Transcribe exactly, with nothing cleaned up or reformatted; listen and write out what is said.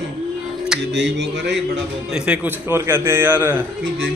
ये baby walker है, ये बड़ा वॉकर। इसे कुछ और कहते हैं यार। नहीं।